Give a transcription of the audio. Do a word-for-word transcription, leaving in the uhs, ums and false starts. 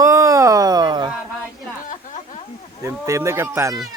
เต็มเต็มเลยกัปตัน.